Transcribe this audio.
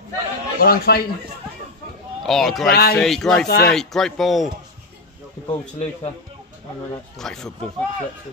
Well done, Clayton. Oh, great feet, great feet, great ball. Good ball to Luca. Oh, no, that's Great football.